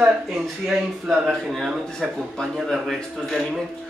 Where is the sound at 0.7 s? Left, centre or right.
Centre.